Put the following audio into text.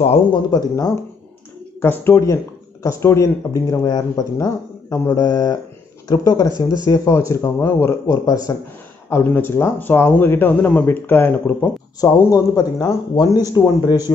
So அவங்க வந்து பார்த்திங்கன்னா கஸ்டோடியன் அப்படிங்கிறவங்க யாருன்னு பார்த்தீங்கன்னா நம்மளோட கிரிப்டோ கரன்சி வந்து சேஃபாக வச்சுருக்கவங்க ஒரு பர்சன் அப்படின்னு வச்சுக்கலாம். ஸோ அவங்கக்கிட்ட வந்து நம்ம பிட்காயினை கொடுப்போம். ஸோ அவங்க வந்து பார்த்திங்கன்னா 1:1 ரேஷியோ.